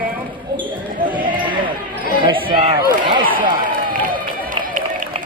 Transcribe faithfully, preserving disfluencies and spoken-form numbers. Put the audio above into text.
Nice shot. Nice shot.